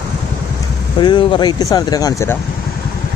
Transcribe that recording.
ഒരു വെറൈറ്റി സാധനത്തിനെ കാണിച്ചു തരാം.